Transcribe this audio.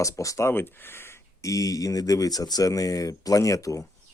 Поставить і не дивитися. Це не планету.